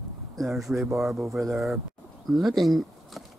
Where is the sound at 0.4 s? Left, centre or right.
Centre.